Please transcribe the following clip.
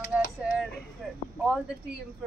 Sir, for all the team for.